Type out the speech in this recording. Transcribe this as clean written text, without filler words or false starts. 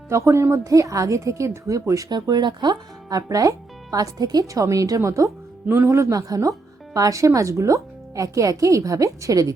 তখন এর মধ্যে আগে থেকে ধুয়ে পরিষ্কার করে রাখা আর প্রায় 5 থেকে 6 মিনিটের মতো নুন হলুদ মাখানো পার্শে মাছগুলো একে একে এইভাবে ছেড়ে দিচ্ছি।